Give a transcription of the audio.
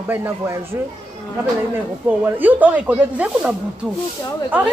Mobali na voyageur nga mpe ezali na aéroport wana, yo to reconnaître ezali kuna butu.